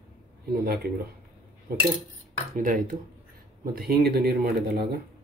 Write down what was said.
ಇನ್ನೊಂದು ಹಾಕಿಬಿಡು. ಓಕೆ, ಇದಾಯಿತು. ಮತ್ತು ಹೀಗಿದ್ದು ನೀರು ಮಾಡಿದಲ್ಲ ಆಗ.